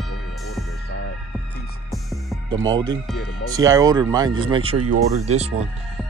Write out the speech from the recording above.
Go ahead and order that side piece. The molding? Yeah, the molding. See, I ordered mine. Just make sure you order this one.